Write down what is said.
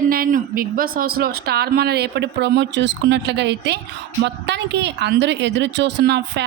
9 big boss హౌస్లో star మాల రేపటి promo చూసుకున్నట్లుగా అయితే మొత్తానికి అందరూ ఎదురు చూస్తున్న.